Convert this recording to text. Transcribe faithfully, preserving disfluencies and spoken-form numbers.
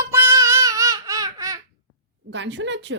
গান শোনাচ্ছ?